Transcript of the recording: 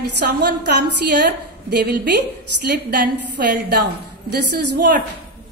If someone comes here, they will be slipped and fell down. This is what?